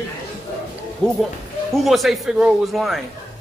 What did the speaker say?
Who gonna say Figueroa was lying?